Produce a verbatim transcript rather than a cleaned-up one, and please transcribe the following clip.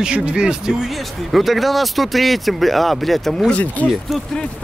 тысячу двести. Ну тогда на сто третьем, бля. А, блядь, там узенькие. сто третий.